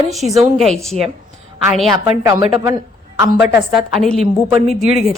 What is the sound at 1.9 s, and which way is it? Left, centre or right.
Speech, centre.